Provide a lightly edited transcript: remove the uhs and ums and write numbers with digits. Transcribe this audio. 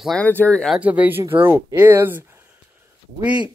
Planetary Activation Crew is we